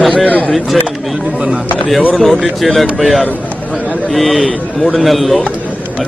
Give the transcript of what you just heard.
Bridge అయింది, అది ఎవరు నోటీస్ చేయలేకపోయారు ఈ 3 నెలల్లో.